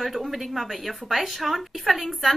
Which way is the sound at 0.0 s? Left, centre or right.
Centre.